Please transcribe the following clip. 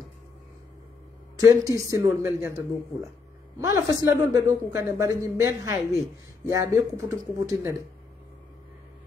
20 siloolu mennu ɲanta dookuu la. M maŋ a loŋ fo sila doolu be dookuu kaŋ ne, bari ɲiŋ main highway, i ye a bee kuputiŋ kuputiŋ ne de.